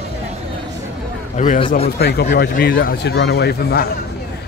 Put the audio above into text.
I realised I was playing copyrighted music, I should run away from that.